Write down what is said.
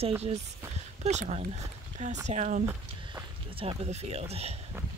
Stages, push on, pass down to the top of the field.